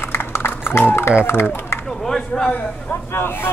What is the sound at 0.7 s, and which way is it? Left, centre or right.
Speech, left.